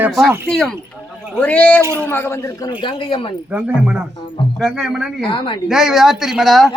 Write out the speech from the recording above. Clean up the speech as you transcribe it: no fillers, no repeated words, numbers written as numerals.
சக்தியும் ஒரே உருவமாக வந்திருக்கணும் கங்கையம்மன். கங்கையம்மனா? கங்கையம்மனா நீ? ஆமாண்டி. டேய், இவ யார் தெரியுமாடா?